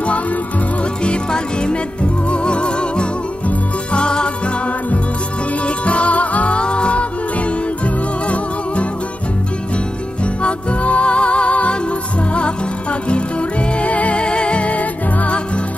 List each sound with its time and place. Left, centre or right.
1.0 s music: left
5.9 s music: left
10.4 s music: left
13.7 s music: left